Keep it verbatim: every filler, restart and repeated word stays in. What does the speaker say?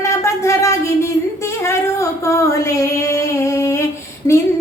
ಬದ್ಧರಾಗಿ ನಿಂತಿಹರು ಕೋಲೆ. ನಿಂತ.